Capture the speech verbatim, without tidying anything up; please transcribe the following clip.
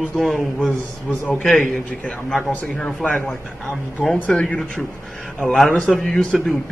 Was doing was was okay, M G K. I'm not gonna sit here and flag like that. I'm gonna tell you the truth. A lot of the stuff you used to do.